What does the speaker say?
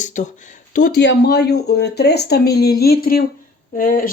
Тут я маю 300 мл.